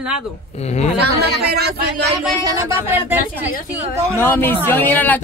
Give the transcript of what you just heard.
Lado. Pero si no hay luz, se nos va a perder. No, misión ir a la